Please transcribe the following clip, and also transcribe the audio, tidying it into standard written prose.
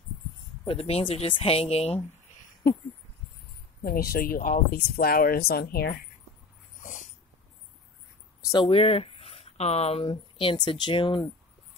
Where the beans are just hanging. Let me show you all these flowers on here. So we're into June.